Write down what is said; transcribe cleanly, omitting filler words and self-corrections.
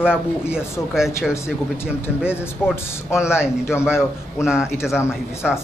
Klabu ya soka ya Chelsea kupitia Mtembezi Sports Online ndio ambayo unaitazama hivi sasa.